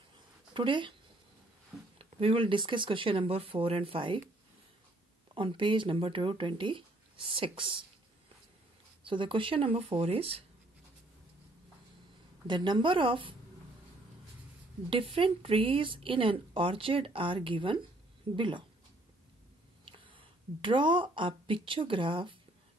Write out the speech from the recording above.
Today we will discuss question number 4 and 5 on page number 226. So the question number 4 is the number of different trees in an orchard are given below. Draw a pictograph.